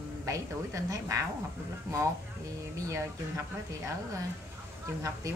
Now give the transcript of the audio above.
7 tuổi, tên Thái Bảo, học được lớp 1. Thì bây giờ trường học đó thì ở trường học tiểu.